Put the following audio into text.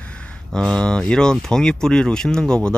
이런 덩이 뿌리로 심는 것보다.